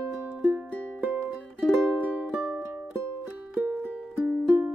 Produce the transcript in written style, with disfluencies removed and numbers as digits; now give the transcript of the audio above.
(no speech)